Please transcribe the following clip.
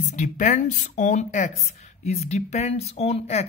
Depends on x, is depends on x.